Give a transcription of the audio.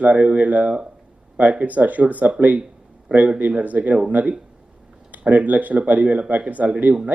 60,000 packets assured supply private dealers దగ్గర ఉన్నది. 2,10,000 packets already ఉన్నాయి.